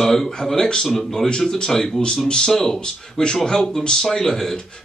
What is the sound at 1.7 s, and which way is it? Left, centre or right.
Speech, centre.